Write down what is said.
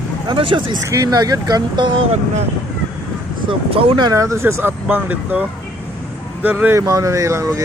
Ano siya sa iskina gyud kanto ano. So sa una na nato siya sa atbang dito. Dere mao na ilang.